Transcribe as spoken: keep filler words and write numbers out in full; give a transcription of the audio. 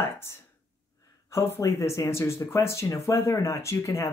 But hopefully this answers the question of whether or not you can have